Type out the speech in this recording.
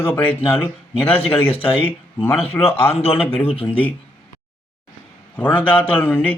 ప్రయత్నాలు నిరాశ కలిగిస్తాయి. మనసులో ఆందోళన పెరుగుతుంది. రుణదాతల నుండి.